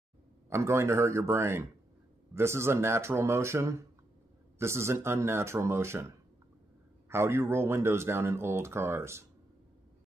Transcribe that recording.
I'm going to hurt your brain. This is a natural motion. This is an unnatural motion. How do you roll windows down in old cars?